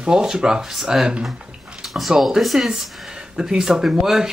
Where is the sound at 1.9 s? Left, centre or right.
Centre.